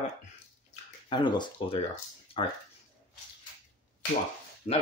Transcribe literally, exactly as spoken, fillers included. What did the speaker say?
I don't know, go cool. There you are. All right. Come on.